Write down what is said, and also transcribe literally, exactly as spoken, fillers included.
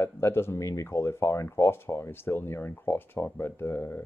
That, that doesn't mean we call it far-end crosstalk. It's still near-end crosstalk, but uh,